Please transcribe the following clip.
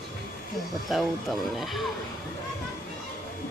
બતાવું તમને.